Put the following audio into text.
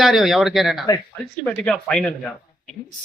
ఎవరికైనా. అల్టిమేట్ గా, ఫైనల్ గా.